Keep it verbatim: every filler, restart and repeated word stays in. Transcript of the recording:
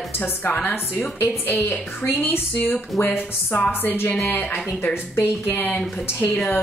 Toscana soup. It's a creamy soup with sausage in it. I think there's bacon, potatoes.